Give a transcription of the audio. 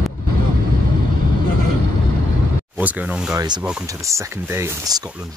What's going on, guys? Welcome to the second day of the Scotland